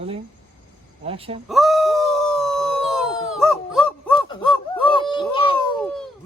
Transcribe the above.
Action.